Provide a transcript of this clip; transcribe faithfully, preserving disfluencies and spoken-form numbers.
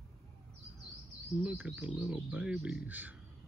Look at the little babies.